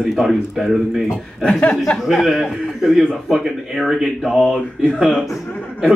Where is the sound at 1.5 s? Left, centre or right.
Left.